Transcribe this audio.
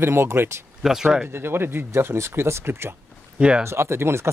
Even more great. That's right. So what did Jackson is that's scripture. Yeah. So after the demon is cast